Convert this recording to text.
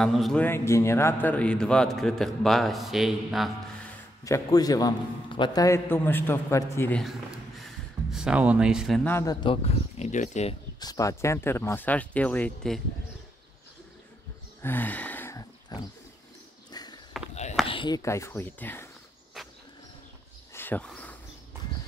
Санузлы, генератор и два открытых бассейна. Джакузи вам хватает, думаю, что в квартире. Сауна, если надо, то идете в спа-центр, массаж делаете. Там. И кайфуете. Все.